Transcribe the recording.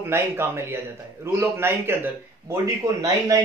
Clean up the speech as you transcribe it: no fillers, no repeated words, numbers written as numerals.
9 काम में लिया जाता है। रूल ऑफ 9 के अंदर बॉडी को 9 9।